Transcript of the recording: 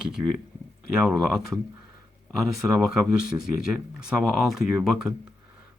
Gibi yavrula atın. Ara sıra bakabilirsiniz gece. Sabah 6 gibi bakın.